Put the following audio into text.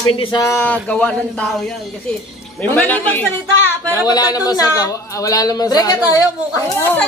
Hindi sa gawa ng tao yan. Kasi may Magaling malaki. magsalita, pero Na wala naman sa gawa, wala naman sa ano. Break na tayo bukas.